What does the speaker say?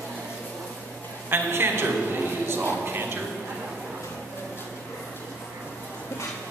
And canter, please, all canter.